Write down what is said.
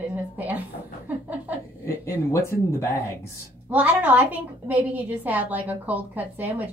In his pants. And what's in the bags? Well, I don't know. I think maybe he just had like a cold cut sandwich.